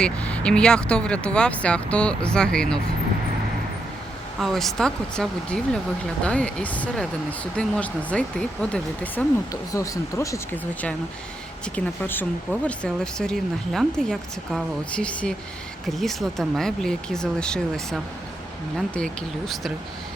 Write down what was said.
Ім'я, хто врятувався, а хто загинув. А ось так оця будівля виглядає із середини. Сюди можна зайти, подивитися. Ну, зовсім трошечки, звичайно, тільки на першому поверсі, але все рівно гляньте, як цікаво. Оці всі крісла та меблі, які залишилися. Гляньте, які люстри.